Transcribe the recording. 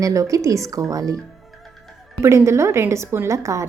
గిన్నెలోకి తీసుకోవాలి. ఇప్పుడు ఇందులో 2 స్పూన్ల కారం.